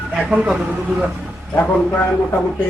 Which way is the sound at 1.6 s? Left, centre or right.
Left.